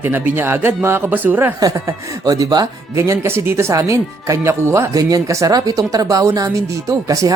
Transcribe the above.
Tinabi niya agad, mga kabasura. O di ba? Ganyan kasi dito sa amin, kanya kuha. Ganyan kasarap itong trabaho namin dito. Kasi